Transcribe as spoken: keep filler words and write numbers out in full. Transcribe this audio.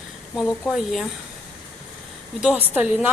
Молоко є вдосталі.